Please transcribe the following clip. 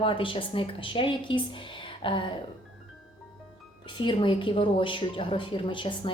Часник, а ще якісь фірми, які вирощують, агрофірми часник.